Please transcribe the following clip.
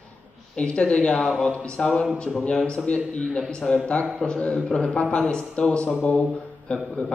I wtedy ja odpisałem, przypomniałem sobie i napisałem tak, proszę, pan jest tą osobą,